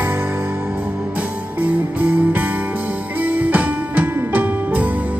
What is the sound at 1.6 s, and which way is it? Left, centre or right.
Music, right.